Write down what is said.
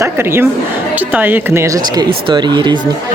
Бібліотекар їм читає книжечки, історії різні.